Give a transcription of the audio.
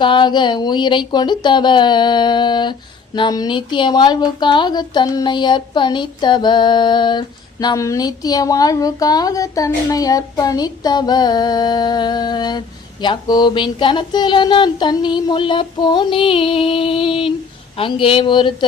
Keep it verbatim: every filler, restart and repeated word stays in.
உயிரை கொடுத்தவர், நம் நித்திய வாழ்வுக்காக தன்னை அர்ப்பணித்தவர், நம் நித்திய வாழ்வுக்காக தன்னை அர்ப்பணித்தவர். யாக்கோபின் கணத்துல நான் தண்ணி மொல்ல போனேன், அங்கே ஒருத்தர்.